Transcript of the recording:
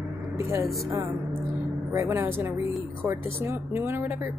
Because, right when I was gonna record this new one or whatever,